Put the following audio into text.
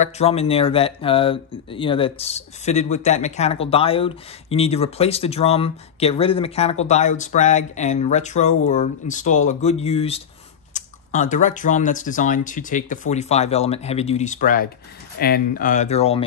Drum in there that you know, that's fitted with that mechanical diode. You need to replace the drum, get rid of the mechanical diode sprag, and retro or install a good used direct drum that's designed to take the 45 element heavy duty sprag, and they're all made.